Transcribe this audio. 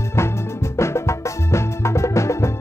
(no speech)